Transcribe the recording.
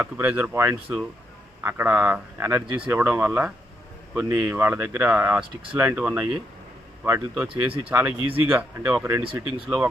Acupressure points అక్కడ energies ఇవ్వడం వల్ల కొన్ని వాళ్ళ దగ్గర ఆ స్టిక్స్ లాంటివి ఉన్నాయి, వాటితో చేసి చాలా ఈజీగా అంటే ఒక 2 సిట్టింగ్స్లో.